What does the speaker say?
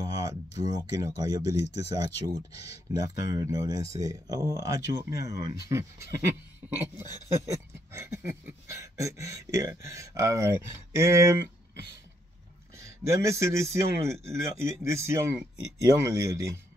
Heart broke, you know, because you believe this is truth. And afterward now they say, oh, I joke me around. Yeah, all right. Then me see this young lady.